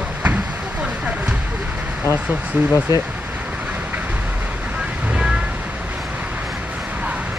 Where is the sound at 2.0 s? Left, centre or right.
Right.